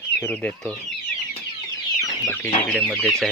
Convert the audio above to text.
फिरू देतो. बाकी इकडे मध्येच आहे.